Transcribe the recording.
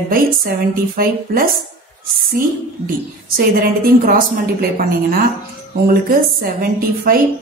By 75 plus CD. So இது ரெண்டுத்தையும் cross multiply பண்ணீங்கன்னா உங்களுக்கு 75.